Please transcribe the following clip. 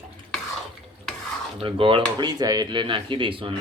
આપણે ગોળ ઓગળી જાય એટલે નાખી દઈશું.